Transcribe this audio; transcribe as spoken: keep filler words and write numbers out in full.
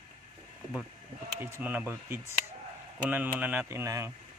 Voltage muna, voltage. Kunan muna natin ng